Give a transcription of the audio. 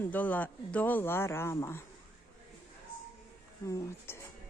Доларама. От.